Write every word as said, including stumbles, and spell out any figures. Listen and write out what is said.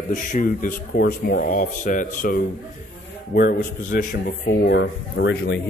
The chute is, of course, more offset, so where it was positioned before, originally.